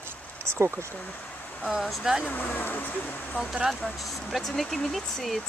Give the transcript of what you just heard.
Сколько ждали? Ждали мы 1,5-2 часа. Працівники міліції.